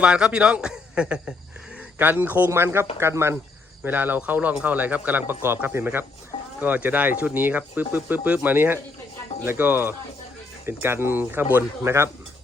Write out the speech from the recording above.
บาทครับพี่น้อง กันโครงมันครับกันมัน เวลาเราเข้าร่องเข้าอะไรครับกำลังประกอบครับเห็นไหมครับ ก็จะได้ชุดนี้ครับปึ๊บปึ๊บปึ๊บปึ๊บมานี้ฮะ แล้วก็ เป็นกันข้างบนนะครับ